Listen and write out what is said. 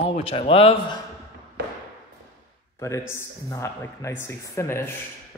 Which I love, but it's not like nicely finished.